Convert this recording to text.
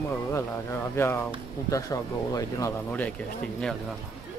Mă, ăla avea, uite așa, găuloi din ăla în ureche, știi, în el din ăla.